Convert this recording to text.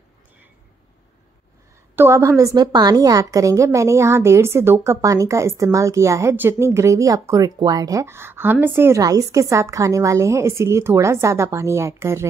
तो अब हम इसमें पानी ऐड करेंगे। मैंने यहाँ 1.5 से 2 कप पानी का इस्तेमाल किया है, जितनी ग्रेवी आपको रिक्वायर्ड है। हम इसे राइस के साथ खाने वाले हैं, इसीलिए थोड़ा ज़्यादा पानी ऐड कर रहे हैं।